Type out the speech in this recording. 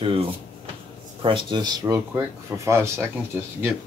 To press this real quick for 5 seconds just to get